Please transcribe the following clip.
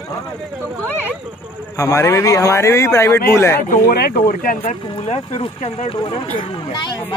हमारे में भी प्राइवेट पूल है। डोर है, डोर के अंदर पूल है, फिर उसके अंदर डोर है, फिर रूम है।